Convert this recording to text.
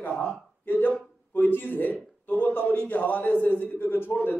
कहा कि जब कोई चीज़ है तो वो तबरी के हवाले से जिक्र करके छोड़ देते।